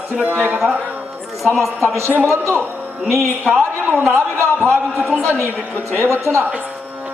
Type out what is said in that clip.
వచ్చినట్లే కదా. సమస్త విషయములందు నీ కార్యములు నావిగా భావించుతుండా నీ విట్లు చేయవచ్చునా?